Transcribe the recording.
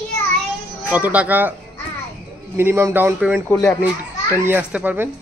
কত টাকা minimum down payment করলে আপনি এটা নিয়ে আসতে পারবেন?